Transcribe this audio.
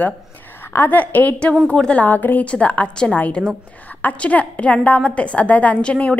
അത് ഏറ്റവും കൂടുതൽ ആഗ്രഹിച്ചത് അച്ഛനായിരുന്നു. അച്ഛന് രണ്ടാമത്തെ, അതായത് അഞ്ജനയുടെ